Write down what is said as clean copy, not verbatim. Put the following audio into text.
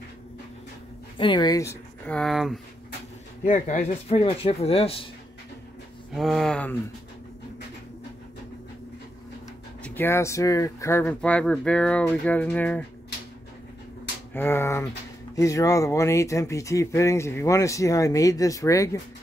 Anyways, yeah, guys, that's pretty much it for this. Degasser, carbon fiber barrel we got in there. These are all the 1/8 MPT fittings. If you want to see how I made this rig,